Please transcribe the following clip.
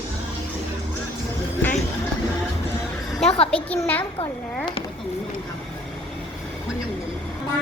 เดี๋ยวขอไปกินน้ำก่อนนะ บ่ต้องห่วงครับ คนอย่างผม